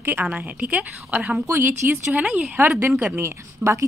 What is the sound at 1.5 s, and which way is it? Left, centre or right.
Speech, right.